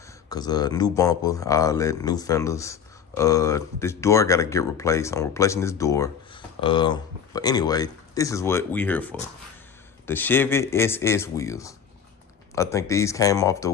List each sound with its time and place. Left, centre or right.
0.3 s speech: centre